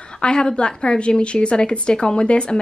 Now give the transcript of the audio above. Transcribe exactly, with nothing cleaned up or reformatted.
I have a black pair of Jimmy Choos that I could stick on with this and